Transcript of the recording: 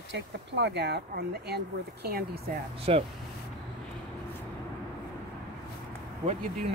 Take the plug out on the end where the candy's at. So, what you do